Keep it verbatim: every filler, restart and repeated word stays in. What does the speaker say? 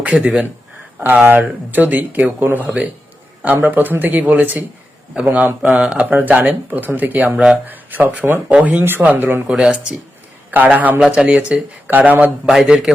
রুখে দিবেন। আর যদি কেউ কোনোভাবে, আমরা প্রথম থেকেই বলেছি এবং আপনারা জানেন, প্রথম থেকেই আমরা সব সময় অহিংস আন্দোলন করে আসছি। কারা হামলা চালিয়েছে, কারা আমার ভাইদেরকে।